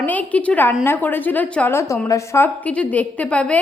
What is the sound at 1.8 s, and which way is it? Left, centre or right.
Speech, left.